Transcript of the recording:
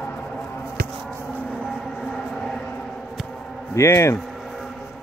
Bien.